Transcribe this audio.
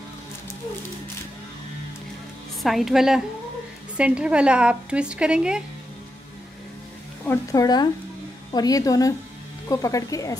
Side वाला, centre वाला आप ट्विस्ट करेंगे और थोड़ा, और ये दोनों को पकड़ के ऐसे।